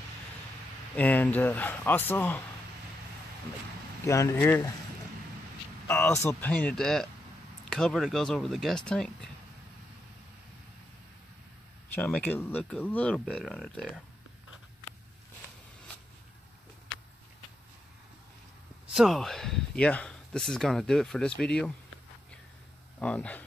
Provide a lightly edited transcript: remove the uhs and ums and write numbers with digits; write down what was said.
And also, let me get under here. I also painted that cover that goes over the gas tank. Trying to make it look a little better under there. So yeah, this is gonna do it for this video on